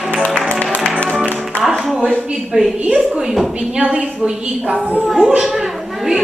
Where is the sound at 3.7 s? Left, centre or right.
Right.